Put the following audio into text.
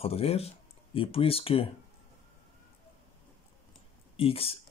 غير et puisque x